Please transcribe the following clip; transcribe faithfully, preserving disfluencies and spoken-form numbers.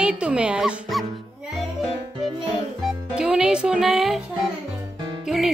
नहीं तुम्हें आज? नहीं। क्यों नहीं सोना है? क्यों नहीं?